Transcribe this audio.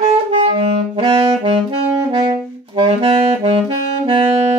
(no speech)